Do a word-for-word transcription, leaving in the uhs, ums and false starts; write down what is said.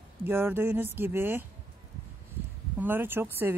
Gördüğünüz gibi bunları çok seviyorum.